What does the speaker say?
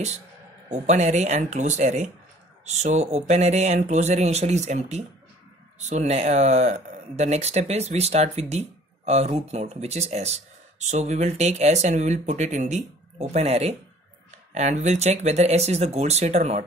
Open array and closed array. So open array and closed array initially is empty. So the next step is we start with the root node, which is S. So we will take S and we will put it in the open array, and we will check whether S is the goal state or not.